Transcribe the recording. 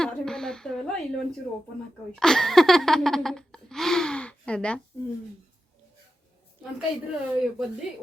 ಸಾರಿ ಮೇಲೆ ಹತ್ತವಲ್ಲ, ಇಲ್ಲಿ ಒಂಚೂರು ಓಪನ್ ಹಾಕವು ಇಷ್ಟ. ಹೌದಾ? ಅದ್ಕ ಇದ್ರ ಬದ್ಲಿ.